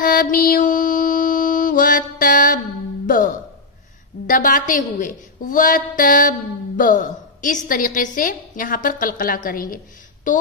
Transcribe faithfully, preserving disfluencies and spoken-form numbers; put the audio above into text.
वतब, दबाते हुए, वतब, इस तरीके से यहाँ पर कलकला करेंगे। तो।